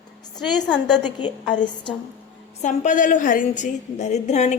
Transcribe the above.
స్త్రీ సంతతికి అరిష్టం. సంపదలు హరించి దరిద్రానికి.